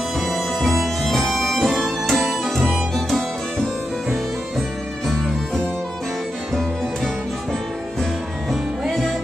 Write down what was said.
When I